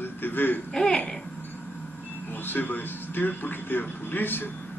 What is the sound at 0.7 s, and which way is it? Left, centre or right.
Speech, centre.